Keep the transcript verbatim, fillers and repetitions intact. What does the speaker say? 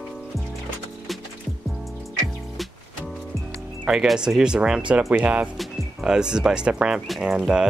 Alright guys, so here's the ramp setup we have. Uh, this is by Step Ramp, and uh,